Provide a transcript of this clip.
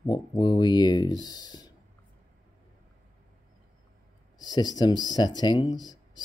What will we use? System settings.